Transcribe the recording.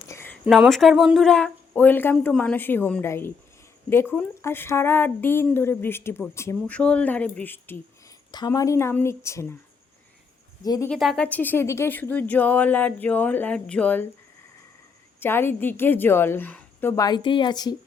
নমস্কার বন্ধুরা, welcome to Manasi home diary. দেখুন, আর সারা দিন ধরে বৃষ্টি পড়ছে, মুষলধারে বৃষ্টি, থামারই নাম নিচ্ছে না। যেদিকে তাকাচ্ছি সেদিকে শুধু জল আর জল আর জল, চারিদিকে জল। তো বাড়িতেই আছি।